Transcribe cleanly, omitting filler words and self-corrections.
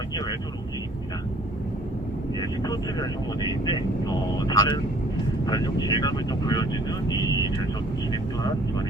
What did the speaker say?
이게 웰토 로킹입니다. 예, 스포츠 변속 모드인데 다른 변속 질감을 또 보여주는 이 변속 기능 또한 이번에.